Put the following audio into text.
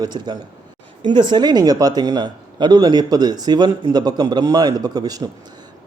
வச்சுருக்காங்க. இந்த சிலை நீங்கள் பார்த்தீங்கன்னா நடுவில் நிற்பது சிவன், இந்த பக்கம் பிரம்மா, இந்த பக்கம் விஷ்ணு.